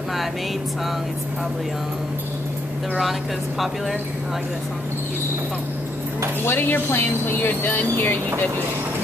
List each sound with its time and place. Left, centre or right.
3.0 s speech: centre
6.4 s speech: left